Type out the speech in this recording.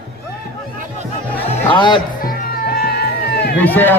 आज विषय.